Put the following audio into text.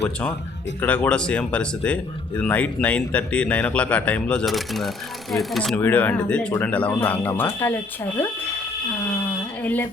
వచ్చాం. ఇక్కడ కూడా సేమ్ పరిస్థితి. ఇది night 9:30, 9 o'clock ఆ టైంలో జరుగుతున్న తీసిన వీడియో అండి ఇది. చూడండి ఎలా ఉందో హంగామా. చుట్టాలు వచ్చారు. వెళ్ళే.